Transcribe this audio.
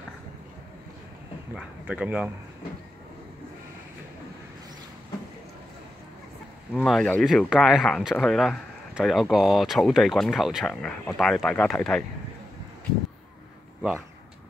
嗱，就咁樣。咁啊，由呢條街行出去啦，就有個草地滾球場嘅，我帶大家睇睇。嗱。